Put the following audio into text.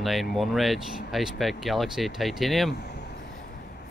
9 1 reg, high spec Galaxy Titanium.